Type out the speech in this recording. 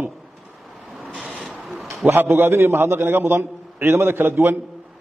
Waxaa bogaadin iyo mahadnaq inaga mudan ciidamada kala duwan.